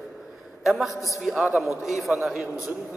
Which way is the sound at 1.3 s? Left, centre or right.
Centre.